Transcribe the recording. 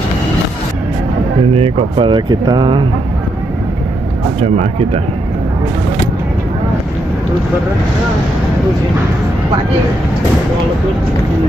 Ini koper kita, jamaah kita.